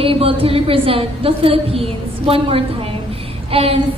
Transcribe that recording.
Able to represent the Philippines one more time. And